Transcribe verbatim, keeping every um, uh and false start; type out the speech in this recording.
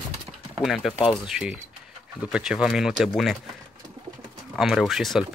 Punem pe pauză și după ceva minute bune am reușit să-l.